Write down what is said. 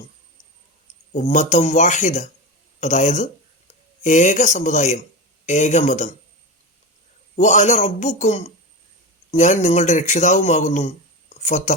ഉമ്മത്തം വാഹിദ, അതായത് ഏക സമുദായം, ഏകമതം. വ അന റബ്ബുക്കും, ഞാൻ നിങ്ങളുടെ രക്ഷിതാവുമാകുന്നു.